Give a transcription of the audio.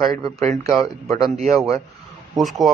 Side पे print का एक बटन दिया हुआ है, उसको।